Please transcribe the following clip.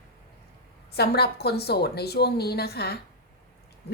สำหรับคนโสดในช่วงนี้นะคะ